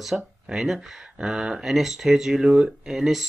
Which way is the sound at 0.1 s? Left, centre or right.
Centre.